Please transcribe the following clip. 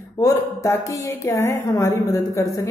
और ताकि ये क्या है हमारी मदद कर सकें।